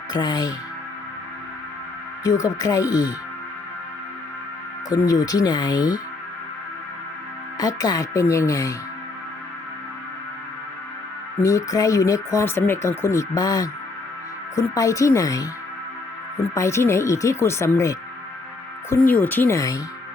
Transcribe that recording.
ใคร อยู่กับใครอีก คุณอยู่ที่ไหน อากาศเป็นยังไง มีใครอยู่ในความสำเร็จของคุณอีกบ้าง คุณไปที่ไหน คุณไปที่ไหนอีกที่คุณสำเร็จ คุณอยู่ที่ไหน